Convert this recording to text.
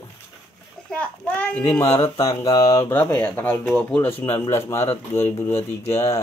Ini Maret tanggal berapa ya? Tanggal 20 19 Maret 2023.